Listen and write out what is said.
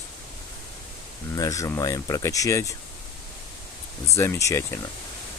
Нажимаем прокачать. Замечательно.